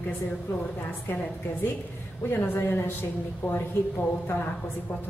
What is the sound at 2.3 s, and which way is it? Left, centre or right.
Speech, left.